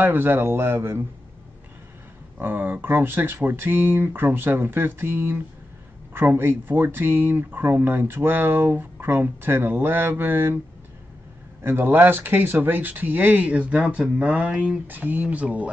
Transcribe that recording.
Is at 11. Chrome 6 14, Chrome 7 15, Chrome 8 14, Chrome 9 12, Chrome 10 11. And the last case of HTA is down to 9 teams left.